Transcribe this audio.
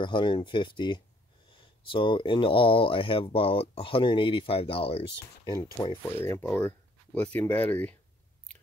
150. So in all, I have about $185 in a 24 amp hour lithium battery.